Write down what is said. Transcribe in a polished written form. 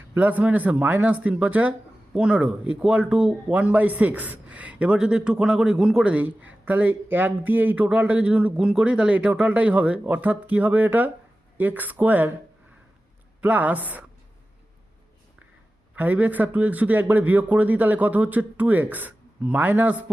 Plus মাইনাসে minus, তিন পাঁচা 15, equal to 1/6। এবার যদি একটু কোনাকুনি গুণ করে দিই, তাহলে এক দিয়ে এই টোটালটাকে যদি গুণ করি, তাহলে এই টোটালটাই হবে। অর্থাৎ কী হবে এটা? X square plus 5x আর 2x যদি একবারে বিয়োগ করে দিই, তাহলে কত হচ্ছে? 2x minus.